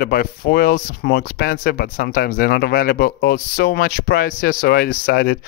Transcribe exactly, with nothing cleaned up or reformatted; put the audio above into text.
Buy foils, more expensive, but sometimes they're not available or so much pricier, so I decided.